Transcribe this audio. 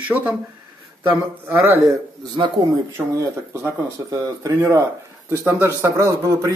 Счетом. Там орали знакомые, причем я так познакомился, это тренера. То есть там даже собралось было.